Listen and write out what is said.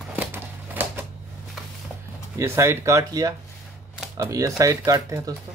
ये साइड काट लिया, अब ये साइड काटते हैं दोस्तों।